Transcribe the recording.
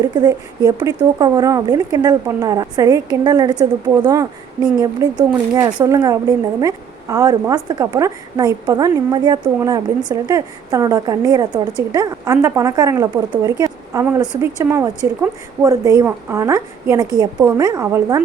இருக்குது, எப்படி தூக்கம் வரும் அப்படின்னு கிண்டல் பண்ணாராம். சரி, கிண்டல் அடித்தது போதும், நீங்கள் எப்படி தூங்குனீங்க சொல்லுங்கள் அப்படின்னதுமே, 6 மாதத்துக்கு அப்புறம் நான் இப்போ தான் நிம்மதியாக தூங்கினேன் அப்படின்னு சொல்லிட்டு தன்னோட கண்ணீரை தொடச்சிக்கிட்டு, அந்த பணக்காரங்களை பொறுத்த வரைக்கும் அவங்கள சுபிட்சமாக வச்சுருக்கும் ஒரு தெய்வம். ஆனால் எனக்கு எப்போவுமே அவள் தான்.